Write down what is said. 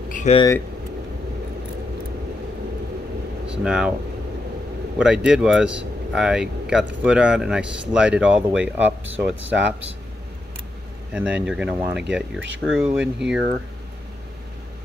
Okay. So now what I did was I got the foot on and I slide it all the way up so it stops. And then you're going to want to get your screw in here.